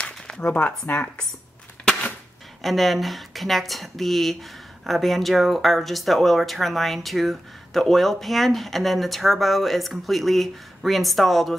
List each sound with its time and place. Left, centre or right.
0.4 s speech: left
2.6 s speech: centre